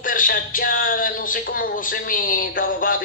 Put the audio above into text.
Chateada, não sei como você me.